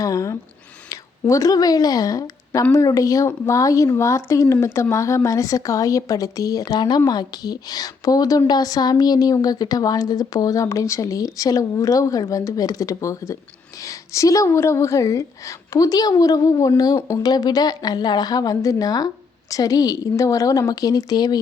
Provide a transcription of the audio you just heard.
ஒருவேளை நம்மளுடைய வாயின் வார்த்தையின் நிமித்தமாக மனசை காயப்படுத்தி ரணமாக்கி, போதுண்டா சாமியை நீ உங்ககிட்ட வாழ்ந்தது போதும் அப்படின்னு சொல்லி சில உறவுகள் வந்து வெறுத்துட்டு போகுது. சில உறவுகள் புதிய உறவு ஒன்று உங்களை விட நல்ல அழகாக வந்துன்னா சரி, இந்த உறவு நமக்கு இனி தேவை.